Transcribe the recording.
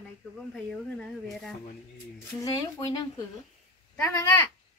नायखौबो ओमफ्राय इयाव होना होबाय आरो आं। लै बय नांखो? दानाङा।